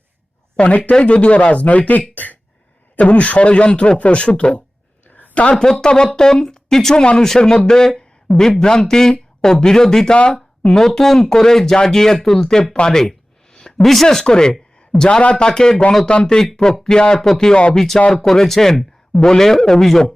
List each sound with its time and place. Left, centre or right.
0.5 s speech: left
5.1 s a sound: left
5.5 s speech: centre
6.9 s speech: left
12.9 s a sound: centre
13.8 s speech: centre
17.5 s speech: left
17.7 s speech: centre